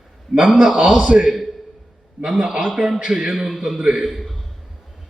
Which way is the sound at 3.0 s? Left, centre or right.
Right.